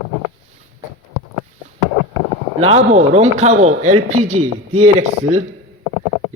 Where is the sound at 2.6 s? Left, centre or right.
Right.